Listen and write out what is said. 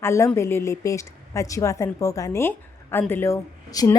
అల్లం వెల్లుల్లి పేస్ట్ పచ్చివాసన పోగానే అందులో చిన్న